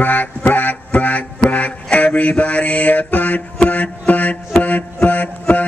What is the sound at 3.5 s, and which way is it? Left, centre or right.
Mantra, left.